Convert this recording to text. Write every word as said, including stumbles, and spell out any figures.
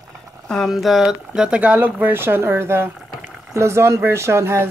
Um, the, the Tagalog version or the Luzon version has